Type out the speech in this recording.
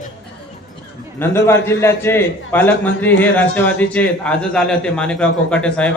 नंदुरबार जिल्ह्याचे पालकमंत्री हे राष्ट्रवादीचे आजच आले होते, माणिकराव कोकाटे साहेब.